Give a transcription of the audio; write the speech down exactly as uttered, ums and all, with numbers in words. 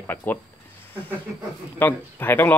ปรากฏ ต้องไผ่ต้องรอ